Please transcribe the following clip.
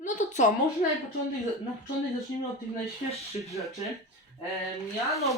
No to co, może na początek zacznijmy od tych najświeższych rzeczy. Mianowicie.